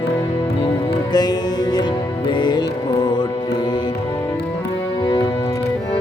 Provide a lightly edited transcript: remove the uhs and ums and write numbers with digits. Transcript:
நின் கையில் வேல் போற்றி.